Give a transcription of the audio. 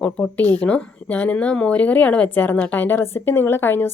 പൊട്ടിയിരിക്കണു. ഞാനിന്ന് മോരുകറിയാണ് വെച്ചായിരുന്നത് കേട്ടോ. അതിന്റെ റെസിപ്പി നിങ്ങൾ കഴിഞ്ഞ ദിവസം.